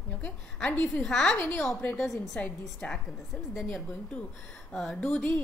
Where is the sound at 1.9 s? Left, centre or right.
Centre.